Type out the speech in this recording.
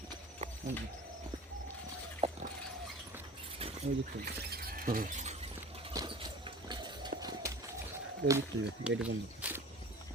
ওই দিক থেকে। ওই দিক থেকে এটা বন্ধ।